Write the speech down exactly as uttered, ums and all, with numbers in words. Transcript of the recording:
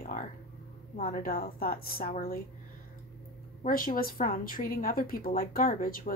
Are, Lanadel thought sourly. Where she was from, treating other people like garbage was.